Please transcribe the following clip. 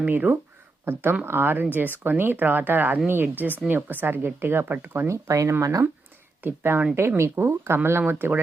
మీరు మొత్తం 6 చేసుకొని తర్వాత అన్ని ఎడ్జెస్ని ఒకసారి గట్టిగా పట్టుకొని పైన మనం తిప్పామంటే మీకు కమలమొత్తి కూడా.